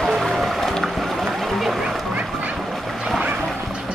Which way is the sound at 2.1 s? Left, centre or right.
Centre.